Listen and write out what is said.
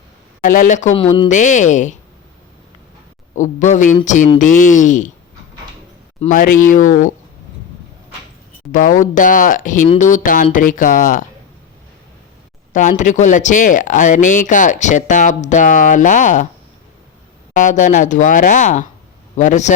కళలకు ముందే ఉద్భవించింది మరియు బౌద్ధ, హిందూ తాంత్రికులచే అనేక శతాబ్దాల సాధన ద్వారా వరుస.